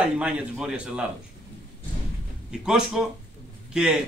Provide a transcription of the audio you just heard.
Λιμάνια της Βόρειας Ελλάδος. Η Κόσκο και